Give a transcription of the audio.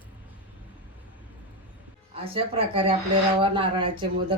अशा प्रकारे आपले रवा नारळाचे मोदक.